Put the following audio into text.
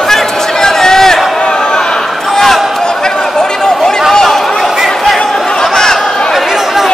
팔 조심해야 돼. 머리 넣어, 머리 넣어. 위로 올라가.